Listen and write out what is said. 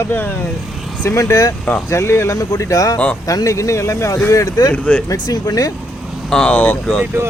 Cement ஜல்லி எல்லாமே கொட்டிட்டா தண்ணி கிண்ணி எல்லாமே அதுவே எடுத்து மிக்சிங் பண்ணி. Okay okay.